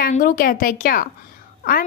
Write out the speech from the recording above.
Kangaroo कहता है क्या? I am